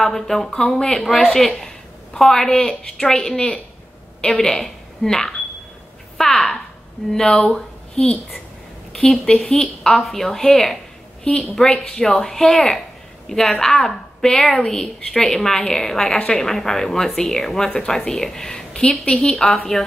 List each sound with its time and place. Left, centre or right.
0.0 s a woman's voice: centre
1.0 s a woman's voice: centre; by 8.1 s left
9.2 s a woman's voice: centre
11.2 s a woman's voice: left
12.0 s a woman's voice: centre